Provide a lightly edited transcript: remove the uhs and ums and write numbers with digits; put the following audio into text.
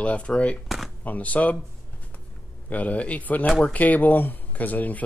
Left, right on the sub. Got a 8-foot network cable because I didn't feel